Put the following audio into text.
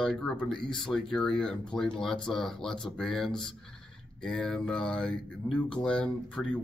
I grew up in the Eastlake area and played in lots of bands, and I knew Glenn pretty